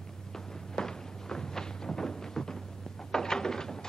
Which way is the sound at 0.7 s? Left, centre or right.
Left.